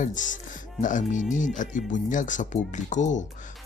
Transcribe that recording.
Na aminin at ibunyag sa publiko.